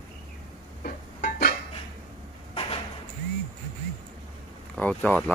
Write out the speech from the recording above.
เขาจอด